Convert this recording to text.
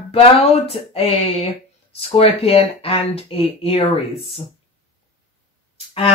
About a Scorpion and a Aries.